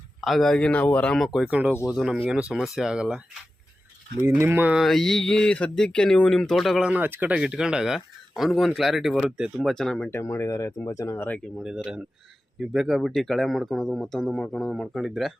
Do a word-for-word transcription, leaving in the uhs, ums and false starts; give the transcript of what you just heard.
ಹಾಗಾಗಿ ನಾವು ಆರಾಮಾಗಿ ಕೊಯ್ಕೊಂಡು ಹೋಗ್ಬೋದು, ನಮಗೇನು ಸಮಸ್ಯೆ ಆಗಲ್ಲ. ನಿಮ್ಮ ಈಗ ಸದ್ಯಕ್ಕೆ ನೀವು ನಿಮ್ಮ ತೋಟಗಳನ್ನು ಅಚ್ಚುಕಟ್ಟಾಗಿ ಇಟ್ಕೊಂಡಾಗ ಅವ್ನಿಗೂ ಒಂದು ಕ್ಲಾರಿಟಿ ಬರುತ್ತೆ, ತುಂಬ ಚೆನ್ನಾಗಿ ಮೇಂಟೈನ್ ಮಾಡಿದ್ದಾರೆ, ತುಂಬ ಚೆನ್ನಾಗಿ ಆರೈಕೆ ಮಾಡಿದ್ದಾರೆ ಅಂತ. ನೀವು ಬೇಕಾಬಿಟ್ಟಿ ಕಳೆ ಮಾಡ್ಕೊಳೋದು, ಮತ್ತೊಂದು ಮಾಡ್ಕೊಳೋದು ಮಾಡ್ಕೊಂಡಿದ್ರೆ.